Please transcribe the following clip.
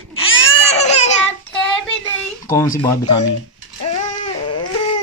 आप थे भी नहीं। कौन सी बात बतानी है?